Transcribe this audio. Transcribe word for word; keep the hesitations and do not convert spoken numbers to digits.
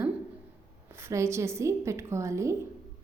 Fry చేసి పెట్టుకోవాలి.